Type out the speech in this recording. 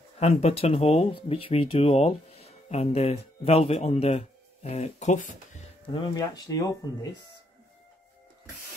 Hand buttonhole, which we do all, and the velvet on the cuff. And then when we actually open this,